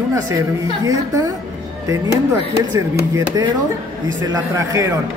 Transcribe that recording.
Una servilleta, teniendo aquí el servilletero, y se la trajeron.